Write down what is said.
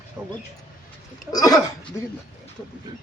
So good. দেখি না, তো দেখি।